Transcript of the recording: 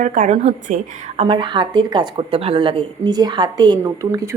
কারণ হচ্ছে আমার হাতের কাজ করতে ভালো লাগে, নিজে হাতে নতুন কিছু।